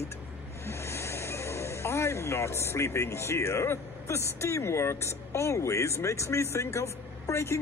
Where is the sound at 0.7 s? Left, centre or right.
Left.